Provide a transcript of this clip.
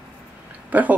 But